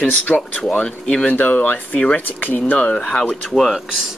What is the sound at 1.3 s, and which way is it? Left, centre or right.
Speech, left.